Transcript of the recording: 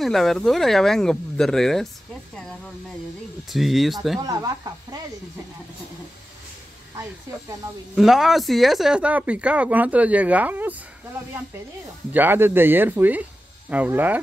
Y la verdura, ya vengo de regreso. ¿Qué es que agarró el mediodía? Sí, usted. Mató la vaca Freddy, dicen. Ay, sí, que no vino. No, si eso ya estaba picado cuando nosotros llegamos. Ya lo habían pedido. Ya desde ayer fui a hablar.